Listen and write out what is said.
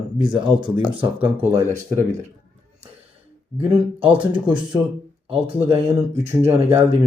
Bize altılıyı bu safkan kolaylaştırabilir. Günün 6. koşusu altılı ganyanın 3. ayağına geldiğimiz.